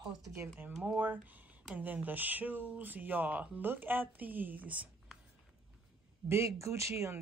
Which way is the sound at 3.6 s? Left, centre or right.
Right.